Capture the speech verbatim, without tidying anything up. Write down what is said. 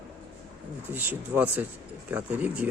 дві тисячі двадцять п'ятий рік.